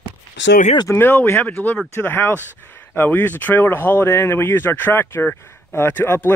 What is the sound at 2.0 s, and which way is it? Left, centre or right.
Speech, left.